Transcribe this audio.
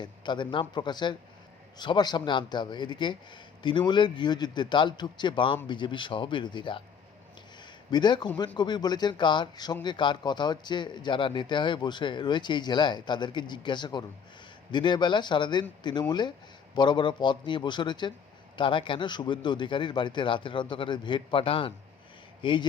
তাদের নাম প্রকাশের সবার সামনে আনতে হবে। এদিকে তৃণমূলের গৃহযুদ্ধে তাল ঠুকছে বাম, বিজেপি সহ বিরোধীরা। বিধায়ক হুমায়ুন কবির বলেছেন, কার সঙ্গে কার কথা হচ্ছে, যারা নেতা হয়ে বসে রয়েছে এই জেলায় তাদেরকে জিজ্ঞাসা করুন। দিনের বেলা সারাদিন তৃণমূলে বড় বড় পদ নিয়ে বসে রয়েছেন, তারা কেন শুভেন্দু অধিকারীর বাড়িতে রাতের অন্ধকারে ভেট পাঠান? এই।